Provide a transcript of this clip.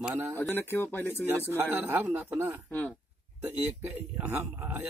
माना। और जो नखे वो पहले सुना, जब खड़ा रहब ना अपना, हाँ। तो एक हम।